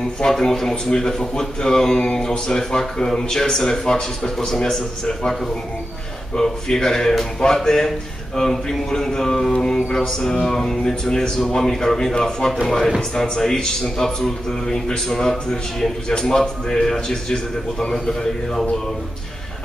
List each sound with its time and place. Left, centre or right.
0.3 s a man's voice: centre
12.6 s a man's voice: centre